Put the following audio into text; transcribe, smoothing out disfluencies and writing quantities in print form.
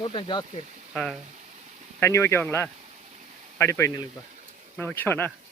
கூட்டம் ஜாஸ்தி இருக்கு. ஆ, தண்ணி ஓகேவாங்களா? அடி போய் நில்லுங்கப்பா. நான் ஓகேவாண்ணா?